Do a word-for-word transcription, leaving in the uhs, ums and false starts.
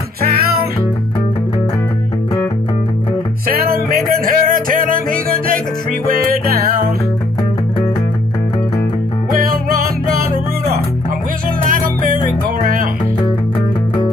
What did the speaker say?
Town. Santa making her tell him he gonna take the freeway down. Well, run, run, Rudolph, I'm whizzing like a merry-go-round.